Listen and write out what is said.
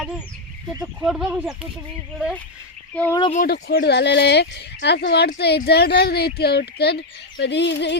आणि त्याचं खोड बघू शकता तुम्ही इकडं, केवढं मोठं खोड झालेलं आहे. असं वाटतंय जळणार नाही इतक्या पटकन, पण.